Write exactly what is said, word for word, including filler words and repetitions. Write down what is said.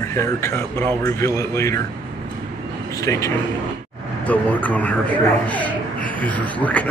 Haircut, but I'll reveal it later. Stay tuned. The look on her face. She's just looking.